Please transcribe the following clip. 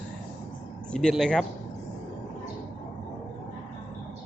ทีเด็ดเลยครับ